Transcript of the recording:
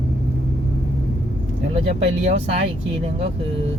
เดี๋ยวเราจะไปเลี้ยวซ้ายอีกทีหนึ่งก็คือ